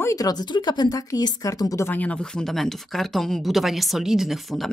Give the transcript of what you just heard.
Moi drodzy, Trójka Pentakli jest kartą budowania nowych fundamentów, kartą budowania solidnych fundamentów.